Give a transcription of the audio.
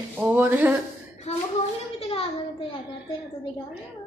और हम खोल के भी दिखा सकते हैं, कहते हैं तो दिखा।